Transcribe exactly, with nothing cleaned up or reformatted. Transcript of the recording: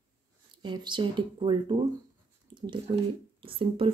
F z equal to, देखो ये simple.